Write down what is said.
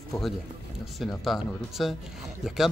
V pohodě. Já si natáhnu ruce. Jaká